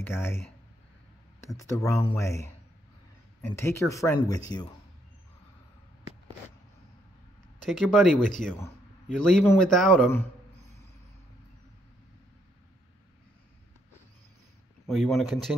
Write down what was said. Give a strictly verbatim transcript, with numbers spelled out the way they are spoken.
Guy. That's the wrong way. And take your friend with you. Take your buddy with you. You're leaving without him. Well, you want to continue?